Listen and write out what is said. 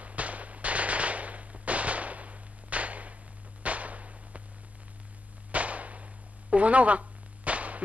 У Иванова.